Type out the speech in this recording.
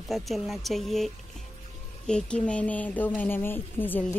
पता चलना चाहिए एक ही महीने 2 महीने में इतनी जल्दी।